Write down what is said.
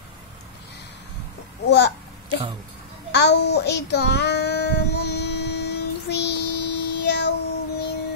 Au it'amun fi yaumin.